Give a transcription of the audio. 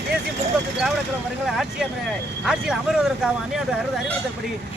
தேசிய முற்போக்கு திராவிட கழகம் வருங்கால ஆட்சியில் அமர்வதற்காக அண்ணையாருடைய அறிவுறுத்தப்படி.